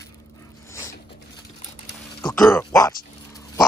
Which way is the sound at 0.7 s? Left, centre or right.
Centre.